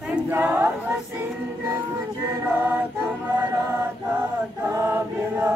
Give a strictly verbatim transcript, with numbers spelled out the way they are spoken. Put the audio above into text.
Punjab Sindh Gujarat Maratha Dravida.